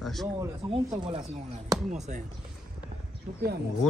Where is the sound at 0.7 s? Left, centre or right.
Centre.